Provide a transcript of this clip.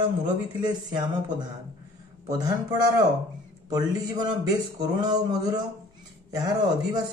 ମୁରବୀ ଥିଲେ ଶ୍ୟାମ ପ୍ରଧାନ। ପ୍ରଧାନପଡ଼ାର ପଲ୍ଲୀ ଜୀବନ ବେଶ୍ କରୁଣ ଓ ମଧୁର। ଏହାର ଅଧିବାସୀ।